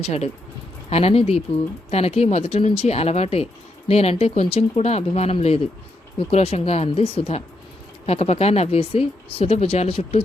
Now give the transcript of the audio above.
అనని దీపు, తనకి మొదటి నుంచి అలవాటే, నేనంటే కొంచెం కూడా అభిమానం లేదు, ఉక్రోషంగా అంది సుధ. పకపకా నవ్వేసి సుధ భుజాల చుట్టూ.